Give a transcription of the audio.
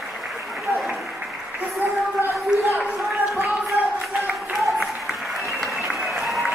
Wir sehen uns gleich wieder. Schöne Pause. Bis gleich. Tschüss.